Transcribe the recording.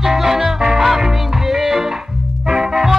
Is gonna happen, yeah.